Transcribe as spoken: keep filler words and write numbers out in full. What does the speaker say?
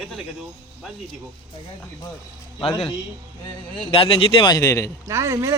बाजली त्यातले जिते मासे ते रे. नाही.